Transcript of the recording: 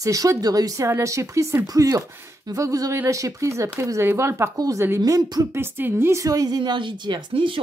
C'est chouette de réussir à lâcher prise, c'est le plus dur. Une fois que vous aurez lâché prise, après vous allez voir le parcours, vous allez même plus pester ni sur les énergies tierces, ni sur